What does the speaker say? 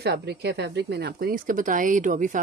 Fabric है, fabric मैंने आपको नहीं इसका बताया, ये डॉबी।